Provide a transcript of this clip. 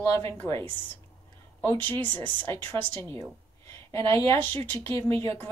Love and grace. O Jesus, I trust in you, and I ask you to give me your